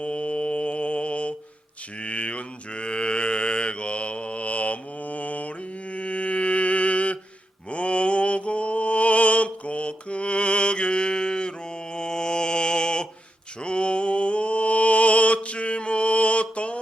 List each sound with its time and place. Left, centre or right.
0.0 s mantra: left